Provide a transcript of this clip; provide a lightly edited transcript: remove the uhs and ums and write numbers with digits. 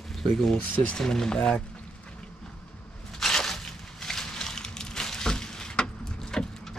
Big old system in the back.